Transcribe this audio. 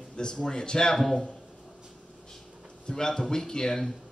This morning at chapel, throughout the weekend,